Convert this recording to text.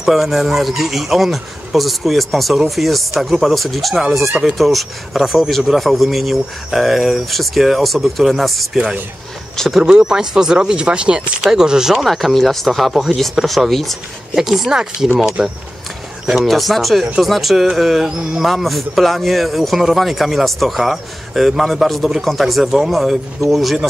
Pełen energii i on pozyskuje sponsorów. Jest ta grupa dosyć liczna, ale zostawię to już Rafałowi, żeby Rafał wymienił wszystkie osoby, które nas wspierają. Czy próbują Państwo zrobić właśnie z tego, że żona Kamila Stocha pochodzi z Proszowic, jakiś znak firmowy tego miasta? To znaczy mam w planie uhonorowanie Kamila Stocha. Mamy bardzo dobry kontakt z Ewą. Było już jedno